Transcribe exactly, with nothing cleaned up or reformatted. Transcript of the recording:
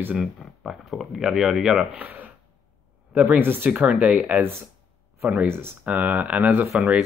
And back and forth, yada, yada, yada. That brings us to current day as fundraisers. Uh, and as a fundraiser,